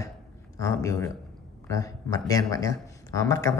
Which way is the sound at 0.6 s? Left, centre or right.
Centre.